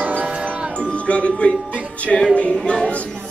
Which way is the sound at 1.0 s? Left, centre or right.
Left.